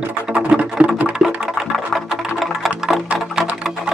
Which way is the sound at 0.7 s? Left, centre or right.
Centre.